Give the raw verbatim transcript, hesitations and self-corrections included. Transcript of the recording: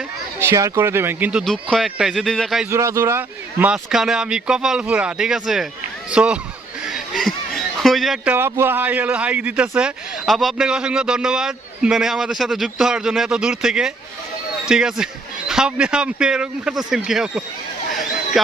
Share করে দেবেন। কিন্তু দুঃখ একটাই, যদি জায়গায় জোড়া জোড়া, মাঝখানে আমি কপাল ফুরা, ঠিক আছে? সো ওই যে একটা আপু hi hello hi দিতেছে। আপু, আপনাকে অসংখ্য ধন্যবাদ মানে আমাদের সাথে যুক্ত হওয়ার জন্য এত দূর থেকে, ঠিক আছে? আপনি আপনি এরকম করতেছেন কি আপু?